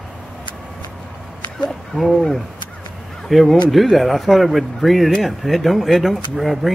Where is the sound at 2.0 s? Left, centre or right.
Centre.